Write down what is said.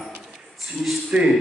Tsy misy teny.